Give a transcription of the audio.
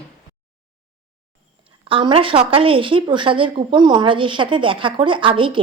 আমরা সকালে এসেই প্রসাদের কুপন মহারাজের সাথে দেখা করে আগেই।